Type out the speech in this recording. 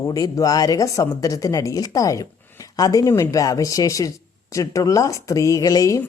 കൂടി ദ്വാരക സമുദ്രത്തിനടിയിൽ താഴും. അതിനു മുൻപ് അവശേഷിച്ചിട്ടുള്ള സ്ത്രീകളെയും